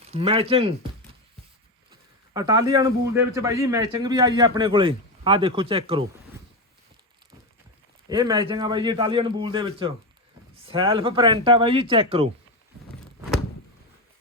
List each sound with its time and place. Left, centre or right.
0.1 s speech: centre
2.3 s a man's voice: centre
8.1 s a man's voice: centre